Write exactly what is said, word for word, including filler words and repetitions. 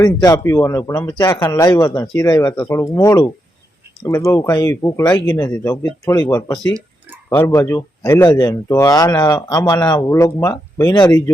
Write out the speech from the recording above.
ચા પીવાનો, પણ અમે ચા ખાન લાવ્યા હતા, ચિરાવ્યા હતા થોડુંક મોડું, એટલે બહુ કાંઈ એવી ભૂખ લાગી નથી. તો થોડીક વાર પછી ઘર બાજુ હેલા જાય. તો આના આમાંના વ્લોગમાં બન્યા રહીજો.